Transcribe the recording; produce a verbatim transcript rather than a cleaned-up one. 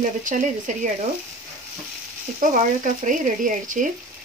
வச்சாலே இது சரியாயிடும். இப்போ வாழைக்காய் ஃப்ரை ரெடி ஆயிடுச்சு.